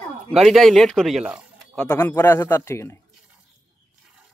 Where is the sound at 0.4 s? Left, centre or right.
Centre.